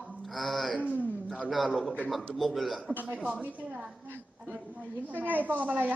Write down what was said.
ใช่ ถ้าเอาหน้าลงก็เป็นหม่ำจุ๊บมกเลยแหละ ทำไมฟอร์มไม่เชื่ออะไรยิ้ม เป็นไงฟอร์มอะไร